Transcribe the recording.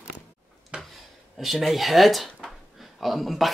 As you may heard, I'm back.